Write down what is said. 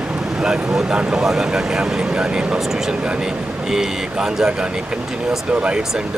అలాగే దాంట్లో భాగంగా గ్యాంబ్లింగ్ కానీ, ప్రాస్టిట్యూషన్ కానీ, ఈ గాంజా కానీ కంటిన్యూస్గా రైడ్స్ అండ్.